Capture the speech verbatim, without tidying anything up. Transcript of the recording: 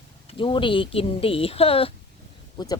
อยู่ดีกินดีเฮ้อ กูจะ